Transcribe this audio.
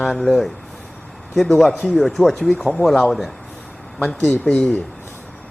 านเลย คิดดูว่าชั่วชีวิตของพวกเราเนี่ย มันกี่ปี